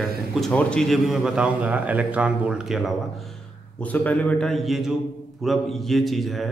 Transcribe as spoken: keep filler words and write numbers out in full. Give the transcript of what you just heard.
कहते हैं। कुछ और चीज़ें भी मैं बताऊंगा इलेक्ट्रॉन वोल्ट के अलावा। उससे पहले बेटा ये जो पूरा ये चीज़ है।